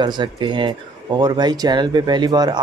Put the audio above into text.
कर सकते हैं। और भाई चैनल पे पहली बार।